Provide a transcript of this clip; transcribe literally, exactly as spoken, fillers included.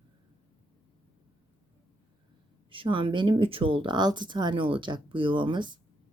Şu an benim üç oldu. altı tane olacak bu yuvamız.